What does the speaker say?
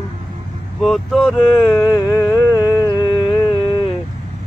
তোরে।